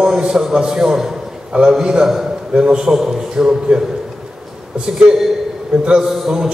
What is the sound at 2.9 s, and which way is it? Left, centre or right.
Speech, centre.